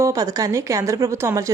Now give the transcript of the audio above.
పథకాన్ని కేంద్ర ప్రభుత్వం అమలు.